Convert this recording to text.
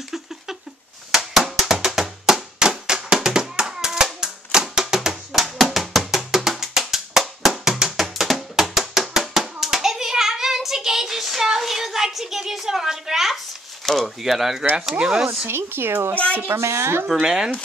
If you haven't to Gage's show, he would like to give you some autographs. Oh, you got autographs to give us? Oh, thank you, Superman. Superman?